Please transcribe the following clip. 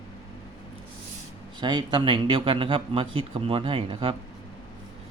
ใช้ตำแหน่งเดียวกันนะครับ มาคิดคำนวณให้นะครับ